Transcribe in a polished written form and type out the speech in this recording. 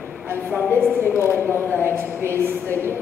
And from this table, we know that with the